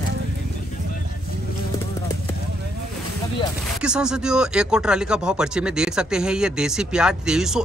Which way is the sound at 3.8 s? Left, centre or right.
Centre.